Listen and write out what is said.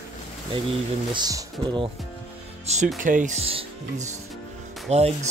Maybe even this little suitcase, these legs.